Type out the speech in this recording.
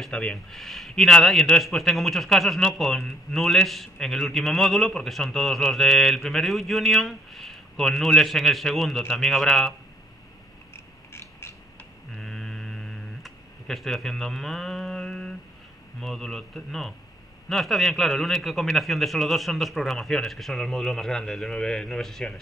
Está bien. Y nada, y entonces pues tengo muchos casos, ¿no? Con nulls en el último módulo, porque son todos los del primer union. Con nulls en el segundo también habrá. ¿Qué estoy haciendo mal? Módulo. No. No, está bien, claro. La única combinación de solo dos son dos programaciones, que son los módulos más grandes, de nueve sesiones.